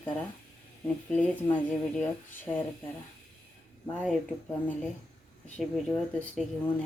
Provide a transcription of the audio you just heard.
करा आणि प्लीज माझे व्हिडिओ शेअर करा. Bye YouTube family. अशी व्हिडिओ दुसरी घेऊन.